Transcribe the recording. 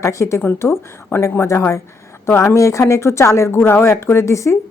খেতে কিন্তু অনেক মজা হয়। তো আমি এখানে একটু চালের গুঁড়াও অ্যাড করে দিছি।